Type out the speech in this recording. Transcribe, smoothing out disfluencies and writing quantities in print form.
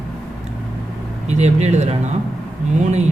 இது எப்படி எழுதலாம்னா 3.